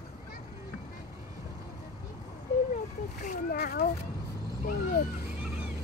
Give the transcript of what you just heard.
We ready to go now. We ready.